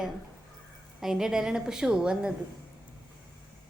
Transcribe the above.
അതിന്റെ ഇടയിലാണ് ഇപ്പോൾ ഷൂ വന്നത്.